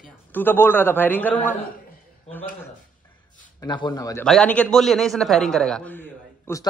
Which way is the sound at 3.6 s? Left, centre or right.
Centre.